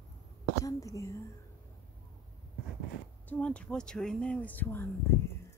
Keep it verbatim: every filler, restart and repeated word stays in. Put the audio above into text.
Cantik ya. Cuma di pojok ini wis cantik.